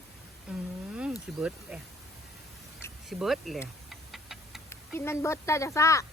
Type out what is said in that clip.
สิเบิดแหละ สิเบิดแหละ กินมันเบิดจ้าจะซ่า